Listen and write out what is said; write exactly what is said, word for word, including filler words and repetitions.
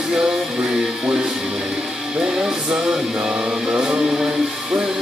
Your grief with me. There's another way.